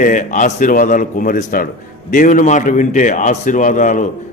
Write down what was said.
ఆశీర్వాదాలు కుమరిస్తాడు. దేవుని మాట వింటే ఆశీర్వాదాలు.